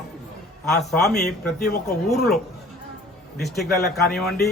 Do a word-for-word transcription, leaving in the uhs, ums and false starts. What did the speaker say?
ఆ స్వామి ప్రతి ఒక్క ఊరులో, డిస్టిక్లలో కానివ్వండి.